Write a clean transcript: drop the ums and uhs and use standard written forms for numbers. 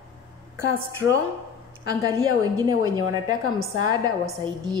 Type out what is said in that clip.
Kaa strong, angalia wengine wenye wanataka msaada wasaidie.